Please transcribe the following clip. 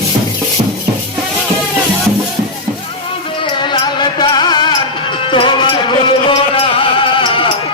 তোমায় ভুলবো না।